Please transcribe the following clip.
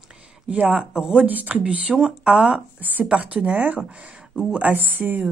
Il y a redistribution à ses partenaires ou à ses